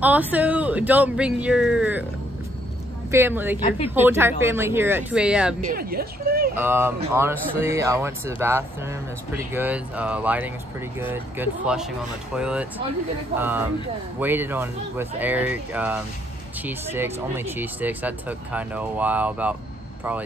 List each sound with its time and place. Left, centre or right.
0.0 s speech: centre
3.1 s speech: centre
3.5 s a woman's voice: centre
3.9 s speech: centre
5.7 s speech: right
6.6 s speech: centre